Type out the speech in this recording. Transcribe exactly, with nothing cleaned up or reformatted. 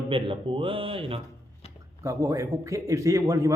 เบนซ์ล่ะปู่เอ้ยเนาะ ก็พวกไอ้พวก เอฟ ซี คนที่